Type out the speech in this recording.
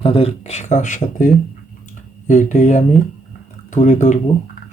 আপনাদের সাথে এইটাই আমি তুলে ধরবো।